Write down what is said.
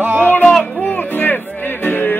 Puno put se skini.